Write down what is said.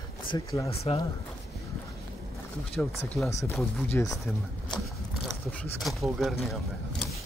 C-klasa. Tu chciał C-klasę po 20. Teraz to wszystko poogarniamy.